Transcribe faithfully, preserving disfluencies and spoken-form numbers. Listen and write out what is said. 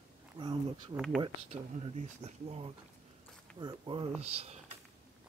Ground looks real wet still underneath the log where it was.